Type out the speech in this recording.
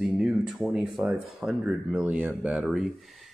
The new 2500 milliamp battery.